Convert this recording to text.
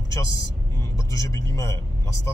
Občas, protože bydlíme na